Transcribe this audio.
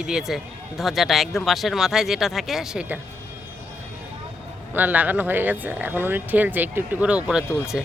দিয়েছে ধ্বজাটা, একদম বাঁশের মাথায় যেটা থাকে সেটা ওনার লাগানো হয়ে গেছে। এখন উনি ঠেলছে, একটু একটু করে উপরে তুলছে।